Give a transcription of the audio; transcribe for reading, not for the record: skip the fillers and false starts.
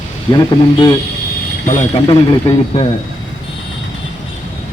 எனக்கு முன்பு பல கண்டனங்களை தெரிவித்த.